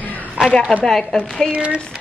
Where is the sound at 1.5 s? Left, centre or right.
Right.